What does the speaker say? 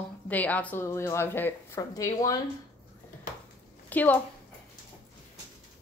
They absolutely loved it from day one. Kilo.